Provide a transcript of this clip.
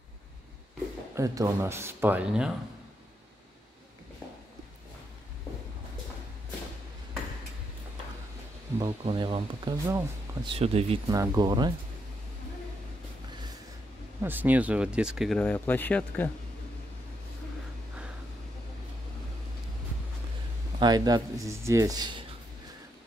Это у нас спальня. Балкон я вам показал. Отсюда вид на горы. А снизу вот детская игровая площадка. Айдат здесь.